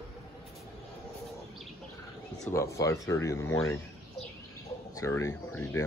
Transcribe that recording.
It's about 5:30 in the morning. It's already pretty damn